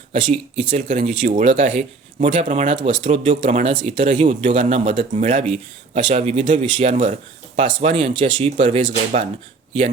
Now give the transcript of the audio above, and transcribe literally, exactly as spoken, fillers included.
अशी इचलकरंजीची ओळख आहे. मोठ्या प्रमाणात वस्त्रोद्योगप्रमाणेच इतरही उद्योगांना मदत मिळावी, अशा विविध विषयांवर पासवान यांच्याशी परवेज गैबान यांनी.